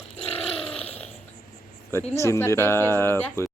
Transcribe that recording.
వచ్చిందిరా.